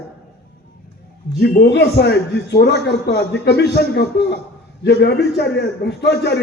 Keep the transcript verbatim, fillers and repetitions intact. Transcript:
जी bogus आहे, जी चोऱ्या करतात, जी कमिशन खातात, जे व्याभिचारी आहेत, भ्रष्टाचारी.